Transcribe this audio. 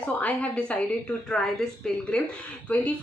So I have decided to try this Pilgrim 24.